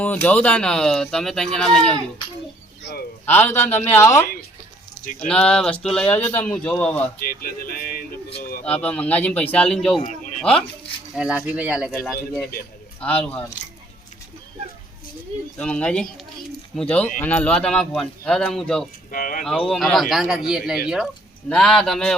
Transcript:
હું જઉં તાન, તમે ત્રણ જણા લઈ આવજો. સારું તાન, તમે આવો અને વસ્તુ લઈ આવજો તો હું જઉં હવે. આપણે મંગાજીને પૈસા લઈને જઉં હો. એ લાખ રૂપિયા ચાલે કે લાખ રૂપિયા. સારું સારું, તો મંગાજી હું જઉં અને લો તમારો ફોન. હવે તાન હું જઉં. આવું હમણાં. આ ભંગાણ કા જઈએ એટલે ગયો. ના તમે.